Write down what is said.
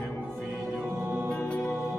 Un figlio.